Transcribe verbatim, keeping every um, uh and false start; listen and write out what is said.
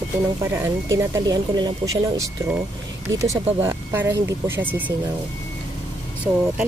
Po ng paraan, tinatalian ko na lang po siya ng straw dito sa baba para hindi po siya sisingaw. So,